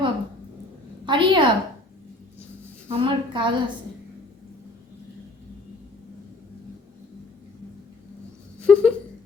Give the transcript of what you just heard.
বাবা, হারিয়া, আমার কাজ আছে।